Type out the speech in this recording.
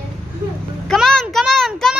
Come on, come on, come.